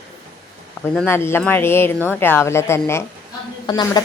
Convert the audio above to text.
അപ്പോൾ ഇന്ന് നല്ല മഴയായിരുന്നു രാവിലെ തന്നെ. അപ്പം നമ്മുടെ